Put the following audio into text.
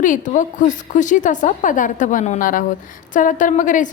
व खुसखुशीत असा पदार्थ बनवणार आहोत. चला तर मग रेसिपी.